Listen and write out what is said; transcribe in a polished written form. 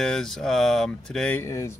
Today is